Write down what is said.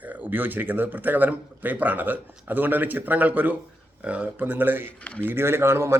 ഉപയോഗിച്ചിരിക്കുന്നത്. പ്രത്യേകതരം പേപ്പറാണത്. അതുകൊണ്ട് തന്നെ ചിത്രങ്ങൾക്കൊരു ഇപ്പം നിങ്ങൾ വീഡിയോയിൽ കാണുമ്പോൾ.